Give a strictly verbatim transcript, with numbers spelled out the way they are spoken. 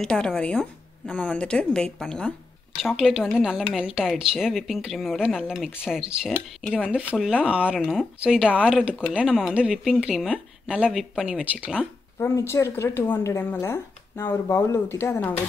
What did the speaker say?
Melt ஆகிற வரையும் நம்ம வந்துட்டு வெயிட் பண்ணலாம். சாக்லேட் வந்து நல்லா மெல்ட் ஆகிடுச்சு, விப்பிங் க்ரீமோட நல்லா மிக்ஸ் ஆயிடுச்சு. இது வந்து ஃபுல்லாக ஆறணும். ஸோ இது ஆறுறதுக்குள்ளே நம்ம வந்து விப்பிங் க்ரீமை நல்லா விப் பண்ணி வச்சுக்கலாம். இப்போ மிச்சம் இருக்கிற two hundred ML நான் ஒரு பவுலில் ஊற்றிட்டு அதை நான்